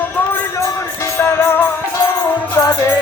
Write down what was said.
গৌরী জগৎ সীতারাম গৌর পাবে।